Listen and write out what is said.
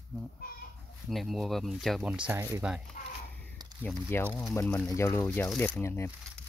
Anh em mua và mình chơi bonsai uy bài. Dòng giáo bên mình là giao lưu giáo đẹp nha anh em.